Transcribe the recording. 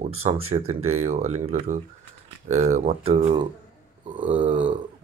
ഒരു സംശയത്തിന്റെയോ അല്ലെങ്കിലൊരു മറ്റൊരു.